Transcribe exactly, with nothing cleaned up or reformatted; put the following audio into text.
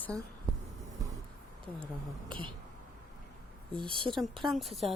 그래서 또 이렇게 이 실은 프랑스자.